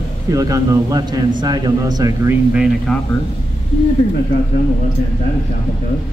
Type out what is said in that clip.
If you look on the left-hand side, you'll notice a green vein of copper. Yeah, pretty much right there on the left-hand side of Chapelco.